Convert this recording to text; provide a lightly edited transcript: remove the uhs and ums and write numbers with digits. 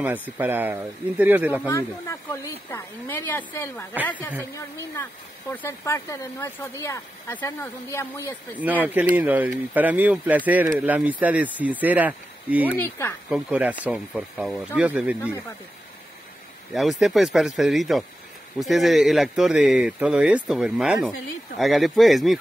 Más para interior de la familia. Tomando una colita en media selva. Gracias, señor Mina, por ser parte de nuestro día, hacernos un día muy especial. No, qué lindo. Y para mí un placer, la amistad es sincera y única. Con corazón, por favor. Tome, Dios le bendiga. Tome, papi. A usted, pues, Pedrito, usted es el actor de todo esto, hermano. Marcelito. Hágale pues, mijo.